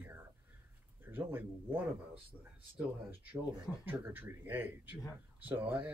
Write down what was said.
Here, there's only one of us that still has children of trick-or-treating age. Yeah. So